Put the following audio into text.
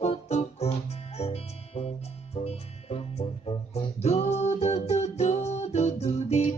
Потоку. Ду-ду-ду-ду-ду-ду.